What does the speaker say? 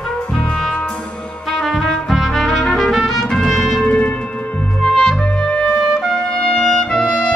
(no speech)